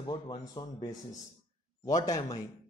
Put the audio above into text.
About one's own basis. What am I?